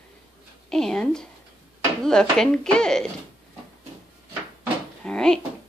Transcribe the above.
And looking good. All right.